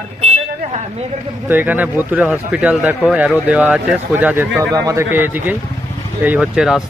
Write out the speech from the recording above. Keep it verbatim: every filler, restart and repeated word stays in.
তো এখানে ভুতুরে হসপিটাল দেখো, অ্যারো দেওয়া আছে, সোজা যেতে হবে আমাদেরকে এইদিকেই। এই হচ্ছে রাস্তা।